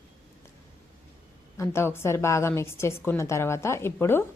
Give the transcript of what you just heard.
అంతా ఒకసారి బాగా మిక్స్ చేసుకున్న తర్వాత ఇప్పుడు